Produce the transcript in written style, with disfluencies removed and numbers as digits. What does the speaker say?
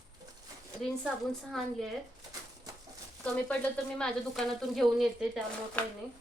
रिन साबण 6 आणले आहेत. कमी पडलं तर मी माझ्या दुकानातून घेऊन येते, त्यामुळे काही नाही.